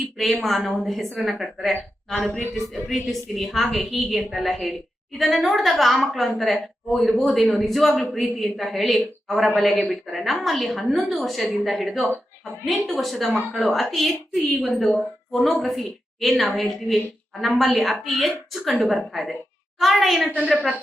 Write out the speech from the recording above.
ಪ್ರೇಮ ಅನ್ನೋ ಒಂದು ಹೆಸರನ್ನ ಕಟ್ತಾರೆ. ನಾನು ಪ್ರೀತಿಸ್ತೀನಿ ಹಾಗೆ ಹೀಗೆ ಅಂತೆಲ್ಲ ಹೇಳಿ. ಇದನ್ನ ನೋಡಿದಾಗ ಆ ಮಕ್ಕಳು ಅಂತಾರೆ, ಓ ಇರಬಹುದೇನೋ ನಿಜವಾಗ್ಲೂ ಪ್ರೀತಿ ಅಂತ ಹೇಳಿ ಅವರ ಬಲೆಗೆ ಬಿಡ್ತಾರೆ. ನಮ್ಮಲ್ಲಿ 11 ವರ್ಷದಿಂದ ಹಿಡಿದು 18 ವರ್ಷದ ಮಕ್ಕಳು ಅತಿ ಹೆಚ್ಚು ಈ ಒಂದು ಫೋನೋಗ್ರಫಿ ಏನ್ ನಾವು ಹೇಳ್ತೀವಿ, ನಮ್ಮಲ್ಲಿ ಅತಿ ಹೆಚ್ಚು ಕಂಡು ಬರ್ತಾ ಇದೆ. ಕಾರಣ ಏನಂತಂದ್ರೆ.